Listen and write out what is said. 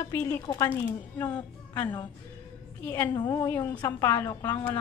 Napili ko kanina, nung ano, yung sampalok lang, wala.